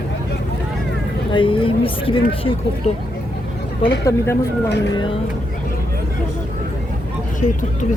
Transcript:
Ay mis gibi bir şey koktu. Balık da midemiz bulanıyor ya. Şey tuttu bizi.